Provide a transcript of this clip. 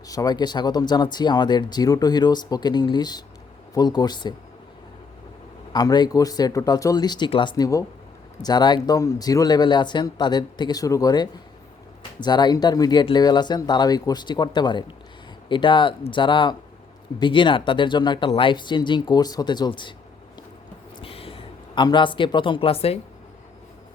সবাইকে স্বাগতম জানাচ্ছি আমাদের Zero to Hero Spoken English full কোর্সে। আমরা এই কোর্সে টোটাল 40টি ক্লাস নিব। যারা একদম জিরো লেভেলে আছেন তাদের থেকে শুরু করে যারা ইন্টারমিডিয়েট লেভেল আছেন, তারাও এই কোর্সটি করতে পারেন। এটা যারা বিগিনার তাদের জন্য একটা life changing course হতে চলছে। আমরা আজকে প্রথম ক্লাসে।